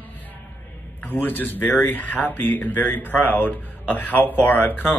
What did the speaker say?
Who is just very happy and very proud of how far I've come.